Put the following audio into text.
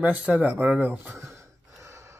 Messed that up. I don't know.